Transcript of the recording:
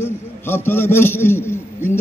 Haftada 5 gün, günde.